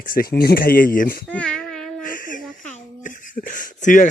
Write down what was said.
Engine খাইয়ে। সিবা।